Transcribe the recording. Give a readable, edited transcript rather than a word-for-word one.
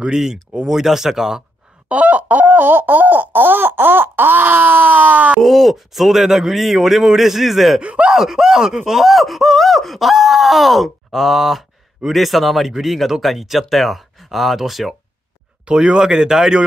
グリーン、思い出したか？あ、あ、あ、あ、あ、あ、おお、そうだよな、グリーン、俺も嬉しいぜ。あ、あ、あ、あ、あ、あ、嬉しさのあまりグリーンがどっかに行っちゃったよ。あー、どうしよう。というわけで大量。